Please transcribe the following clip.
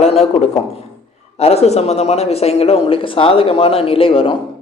பலனை கொடுக்கும். அரசு சம்பந்தமான விஷயங்களில் உங்களுக்கு சாதகமான நிலை வரும்.